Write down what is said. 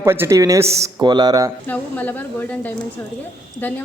Punch TV news, Kolar. ನಾವು Malabar gold and diamonds ಅವರಿಗೆ ಧನ್ಯವಾದ.